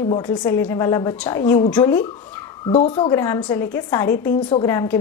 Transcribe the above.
Bottle से लेने वाला बच्चा यूजुअली 200 ग्राम से लेके 350 ग्राम के।